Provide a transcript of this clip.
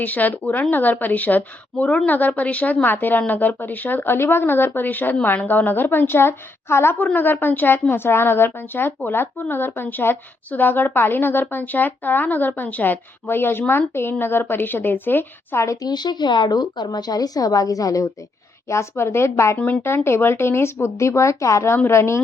परिषद, उरण नगर परिषद, मुरुड नगर परिषद, माथेरान नगर परिषद, अलिबाग नगर परिषद, माणगाव नगरपंचायत, खालापूर नगरपंचायत, म्हसळा नगरपंचायत, पोलादपूर नगरपंचायत, सुधागड पाली नगरपंचायत, तळा नगरपंचायत व यजमान पेण नगर परिषदेचे 350 खेळाडू, कर्मचारी सहभागी झाले होते. या स्पर्धेत badminton, table tennis, बुद्धिबळ, कॅरम, रनिंग.